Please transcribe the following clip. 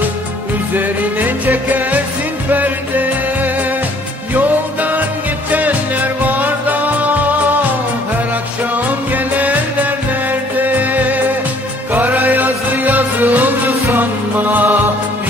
Üzerine çekersin perde. Yoldan geçenler var da, her akşam gelenler nerede? Kara yazı yazıldı sanma.